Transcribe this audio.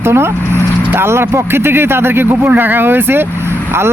না। তা আল্লাহর পক্ষে থেকেই তাদেরকে গোপন রাখা হয়েছে। আল্লাহ।